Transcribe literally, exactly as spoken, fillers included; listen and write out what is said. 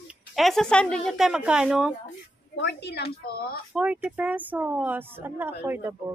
Eh, sa sando nyo, te, magkano? forty lang po. forty pesos. Ala, affordable.